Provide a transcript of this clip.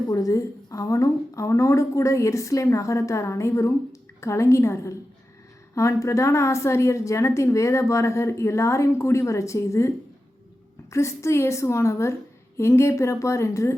பொழுது அவனும் அவனோடு கூட எருசலேம் நகரத்தார் அனைவரும் கலங்கினார்கள். அவன் பிரதான ஆசாரியர், ஜனத்தின் வேதபாரகர் எல்லாரையும் கூடி வரச் செய்து, கிறிஸ்து இயேசுவானவர் எங்கே பிறப்பார் என்று